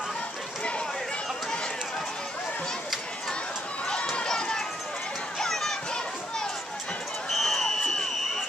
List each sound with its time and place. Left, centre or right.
3.8 s run: left
5.4 s children playing: centre
7.2 s a sound: centre